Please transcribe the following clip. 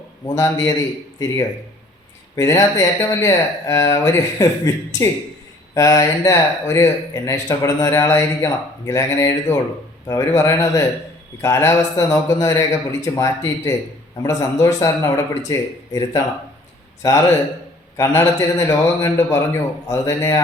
3-ാം തീയതി തിരികെ വരും. അപ്പോൾ ഇതിനകത്ത് ഏറ്റവും വലിയ ഒരു വിറ്റ് എന്നെ ഇഷ്ടപ്പെടുന്ന ഒരാളായിരിക്കണം എങ്കിലേ അങ്ങനെ എഴുതുകയുള്ളൂ. അപ്പോൾ അവർ പറയണത് ഈ കാലാവസ്ഥ നോക്കുന്നവരെയൊക്കെ പിടിച്ച് മാറ്റിയിട്ട് നമ്മുടെ സന്തോഷ് സാറിനെ അവിടെ പിടിച്ച് ഇരുത്തണം. സാറ് കണ്ണടച്ചിരുന്ന് ലോകം കണ്ട് പറഞ്ഞു, അത് തന്നെയാണ്.